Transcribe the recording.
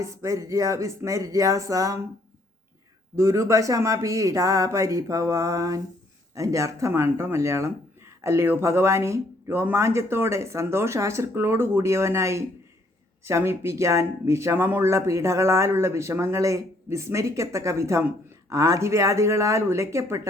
വിസ്മര്യാസാം ദുരുപശമപീഡാ പരിഭവാൻ. അതിന്റെ അർത്ഥമാണ് കേട്ടോ മലയാളം. അല്ലയോ ഭഗവാനെ, രോമാഞ്ചത്തോടെ സന്തോഷാശ്രുക്കളോടു കൂടിയവനായി ശമിപ്പിക്കാൻ വിഷമമുള്ള പീഡകളാലുള്ള വിഷമങ്ങളെ വിസ്മരിക്കത്തക്ക വിധം ആധിവ്യാധികളാൽ ഉലയ്ക്കപ്പെട്ട.